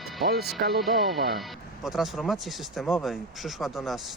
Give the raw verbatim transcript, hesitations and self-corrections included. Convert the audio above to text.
Polska Ludowa. Po transformacji systemowej przyszła do nas.